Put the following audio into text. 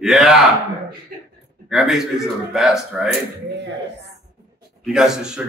Yeah. Grandbabies are the best, right? Yes. You guys just sugar.